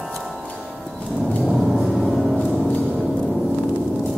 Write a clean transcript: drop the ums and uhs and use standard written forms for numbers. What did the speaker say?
(no speech)